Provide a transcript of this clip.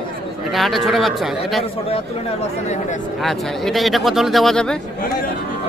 এটা হাটে ছোট বাচ্চা এটা। ছোট, এর তুলনায় আর বাচ্চা নাই হাটে। আচ্ছা, এটা কত হলে দেওয়া যাবে?